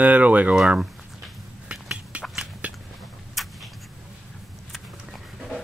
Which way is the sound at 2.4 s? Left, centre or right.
Centre.